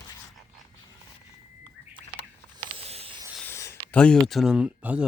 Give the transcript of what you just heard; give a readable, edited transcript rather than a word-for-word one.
다이어트는 바다.